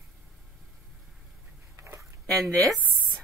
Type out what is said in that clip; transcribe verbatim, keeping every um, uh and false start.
And this.